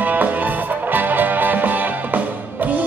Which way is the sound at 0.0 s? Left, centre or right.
Right.